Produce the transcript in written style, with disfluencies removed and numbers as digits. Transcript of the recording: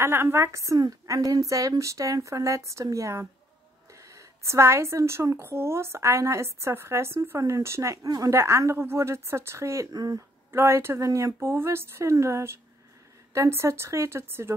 Alle am Wachsen, an denselben Stellen von letztem Jahr. Zwei sind schon groß, einer ist zerfressen von den Schnecken und der andere wurde zertreten. Leute, wenn ihr Bovist findet, dann zertretet sie doch.